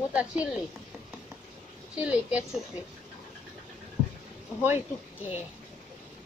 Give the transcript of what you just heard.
Mutta chili. Chili ketsuppi. โอ้ยตุ๊กแก.